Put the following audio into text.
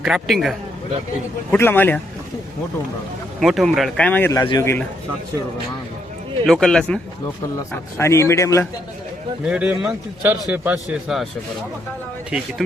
Grafting का? कुठला माल आहे हा? मोठं उमराळा. मोठं उमराळ. काय मागितलं आज योगीला? 700 रुपये मागला. लोकललाच ना? लोकलला 700. आणि मीडियमला? मीडियम मग 400, 500, 600 पर्यंत. ठीक आहे.